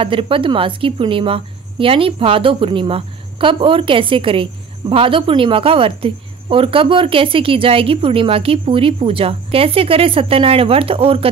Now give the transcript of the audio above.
भाद्रपद मास की पूर्णिमा यानी भादो पूर्णिमा कब और कैसे करें भादो पूर्णिमा का व्रत और कब और कैसे की जाएगी पूर्णिमा की पूरी पूजा, कैसे करें सत्यनारायण व्रत और।